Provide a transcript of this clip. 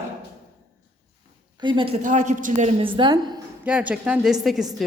Kıymetli takipçilerimizden gerçekten destek istiyorum.